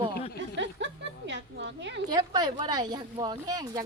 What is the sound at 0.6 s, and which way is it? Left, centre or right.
A woman's voice, right.